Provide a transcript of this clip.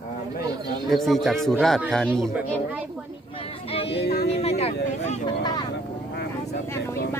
FC จากสุราษฎร์ธานี นี่มาจาก